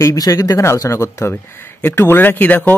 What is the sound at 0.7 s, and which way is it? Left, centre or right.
Speech, left.